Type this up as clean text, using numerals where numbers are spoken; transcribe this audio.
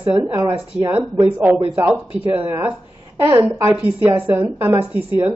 LSTM with or without PKNF, and IPCSN, MSTCN